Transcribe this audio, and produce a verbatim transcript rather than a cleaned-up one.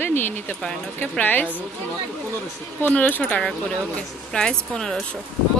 নিয়ে নিতে পারেন। ওকে, প্রাইস পনেরোশো টাকা করে। ওকে, প্রাইস পনেরোশো।